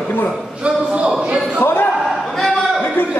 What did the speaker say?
Kimura. Soren!